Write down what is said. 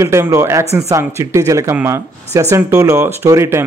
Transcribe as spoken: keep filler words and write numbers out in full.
టైంలో action song చిట్టి చిలకమ్మ, session టూలో స్టోరీ టైం.